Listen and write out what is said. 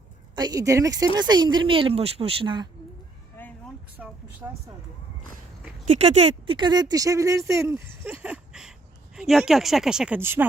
Ay, denemek istemiyorsa indirmeyelim boş boşuna. Yani onu kısaltmışlar sadece. Dikkat et, dikkat et, düşebilirsin. Yok yok, şaka şaka, düşmez.